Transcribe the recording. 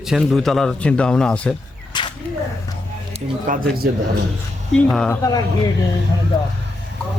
দুই তলার চিন্তা ভাবনা আছে। কাজের যে ধরন। হ্যাঁ।